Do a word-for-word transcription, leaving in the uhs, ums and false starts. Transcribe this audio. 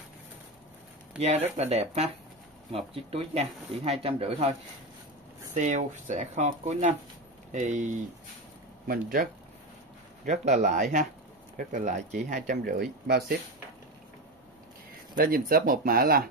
Da rất là đẹp ha. Một chiếc túi da chỉ hai trăm rưỡi thôi. Sale sẽ kho cuối năm thì mình rất rất là lại ha, rất là lại, chỉ hai trăm rưỡi bao ship. Lên dùm shop một mã là.